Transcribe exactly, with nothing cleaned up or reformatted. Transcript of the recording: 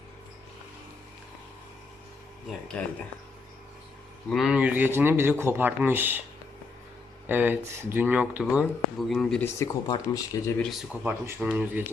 Ya geldi. Bunun yüzgecini biri kopartmış. Evet, dün yoktu bu. Bugün birisi kopartmış. Gece birisi kopartmış bunun yüzgecini.